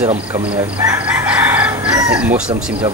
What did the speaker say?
Of them coming out. I think most of them seem to have.